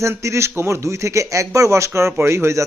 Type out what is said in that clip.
30 কোমর 2 থেকে একবার ওয়াশ করার পরেই হয়ে যাচ্ছে।